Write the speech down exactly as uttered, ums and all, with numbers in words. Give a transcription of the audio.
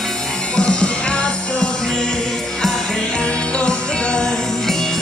What she asked of me at the end of the day.